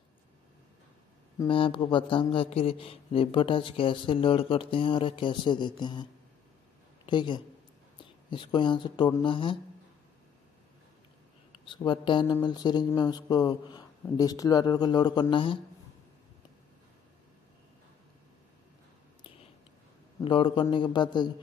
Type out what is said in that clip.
मैं आपको बताऊंगा कि रिबोटाज कैसे लोड करते हैं और कैसे देते हैं। ठीक है, इसको यहाँ से तोड़ना है। उसके बाद 10 ml syringe में उसको डिस्टिल वाटर को लोड करना है। लोड करने के बाद।